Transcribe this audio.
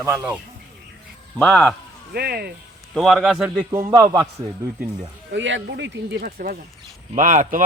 মা লও। মা, তোমার গাছের দিক কুম্বাও পাকছে দুই তিনটা। ওই এক বুড়ি তিনটে পাকছে বাজান। মা তোমার।